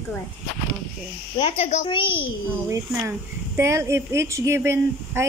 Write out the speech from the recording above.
Okay. We have to go 3. Oh, wait lang. Tell if each given